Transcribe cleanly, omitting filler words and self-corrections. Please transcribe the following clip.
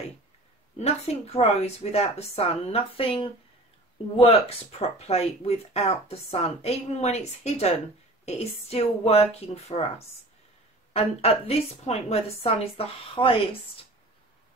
Nothing grows without the sun. Nothing works properly without the sun. Even when it's hidden, it is still working for us. And at this point where the sun is the highest